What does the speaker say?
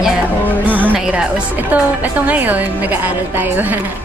Nairaos. Ito ngayon, nag-aaral tayo.